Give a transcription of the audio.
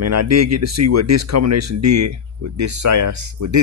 And I did get to see what this combination did with this size.